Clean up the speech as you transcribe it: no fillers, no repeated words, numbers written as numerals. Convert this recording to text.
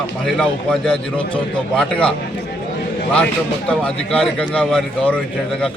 మహిళా ఉపాధ్యాయ దినోత్సవంతో పాటుగా రాష్ట్రం మొత్తం అధికారికంగా వారిని గౌరవించే విధంగా.